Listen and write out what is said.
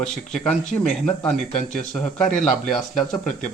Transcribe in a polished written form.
शिक्षकांची मेहनत आणि त्यांचे सहकार्य लाभले असल्याचं प्रतिपादन.